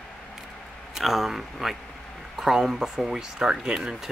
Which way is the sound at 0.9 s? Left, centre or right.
Centre.